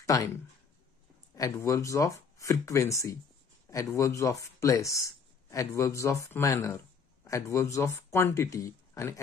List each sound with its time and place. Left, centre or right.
0.0 s speech: centre
1.3 s speech: centre